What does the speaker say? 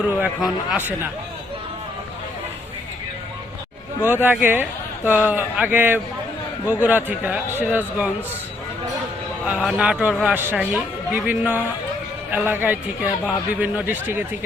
গরু এখন আসে না। বহুত আগে তো আগে বগুড়া থেকে, সিরাজগঞ্জ, নাটোর, রাজশাহী বিভিন্ন এলাকায় থেকে বা বিভিন্ন ডিস্ট্রিক্টে থেকে।